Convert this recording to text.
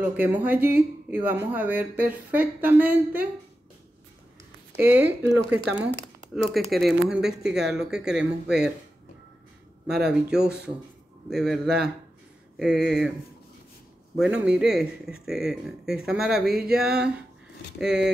Coloquemos allí y vamos a ver perfectamente lo que queremos investigar, lo que queremos ver. Maravilloso, de verdad. Bueno, mire, esta maravilla.